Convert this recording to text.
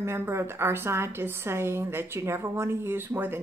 Remember our scientists saying that you never want to use more than